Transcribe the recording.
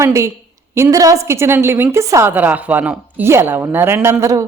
అండి, Indira's kitchen and లివింగ్కి సాదర ఆహ్వానం. ఎలా ఉన్నారండి అందరూ?